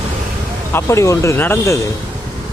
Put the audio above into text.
அப்படி ஒன்று நடந்தது.